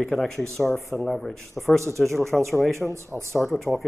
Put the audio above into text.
We can actually surf and leverage. The first is digital transformations. I'll start with talking